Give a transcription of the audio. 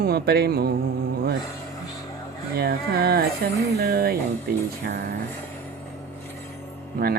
วไปหมด อย่าฆ่าฉันเลยยังตีช้า มา